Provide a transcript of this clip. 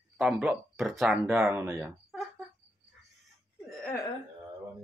Tomblok bercanda ngono ya. Heeh. Ya, wong.